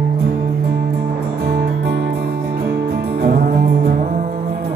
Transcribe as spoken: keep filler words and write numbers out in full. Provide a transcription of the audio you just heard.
How long?